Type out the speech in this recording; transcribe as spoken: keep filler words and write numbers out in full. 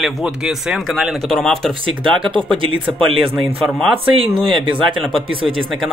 Вот гэ эс эн, канале, на котором автор всегда готов поделиться полезной информацией. Ну и обязательно подписывайтесь на канал.